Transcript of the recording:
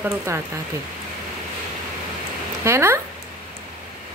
पर उतारता है फिर, है ना।